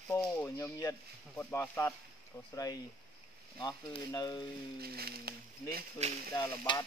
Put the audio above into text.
ពោញោមញាតិពុទ្ធបរិស័ទប្រុសស្រីទាំងអស់ គឺនៅនេះគឺដើរល្បាត។